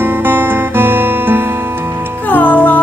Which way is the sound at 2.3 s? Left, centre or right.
Left.